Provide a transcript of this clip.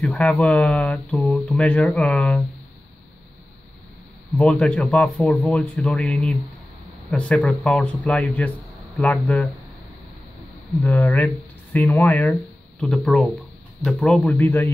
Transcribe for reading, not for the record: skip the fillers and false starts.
You have to measure a voltage above 4 volts, you don't really need a separate power supply. You just plug the red thin wire to the probe. The probe will be the